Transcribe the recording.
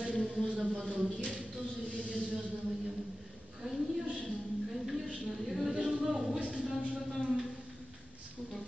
Можно потолки тоже в виде звездного неба. Конечно, конечно. Я даже была осень, там что там, сколько?